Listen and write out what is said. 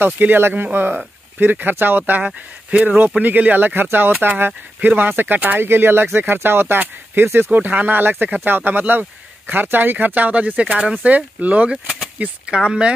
है उसके लिए अलग फिर खर्चा होता है, फिर रोपनी के लिए अलग खर्चा होता है, फिर वहाँ से कटाई के लिए अलग से खर्चा होता है, फिर से इसको उठाना अलग से खर्चा होता है। मतलब खर्चा ही खर्चा होता है, जिसके कारण से लोग इस काम में।